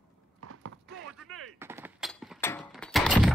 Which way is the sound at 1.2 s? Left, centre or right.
Right.